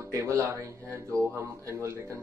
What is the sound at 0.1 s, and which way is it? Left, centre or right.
Speech, right.